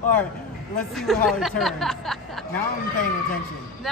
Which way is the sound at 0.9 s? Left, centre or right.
Centre.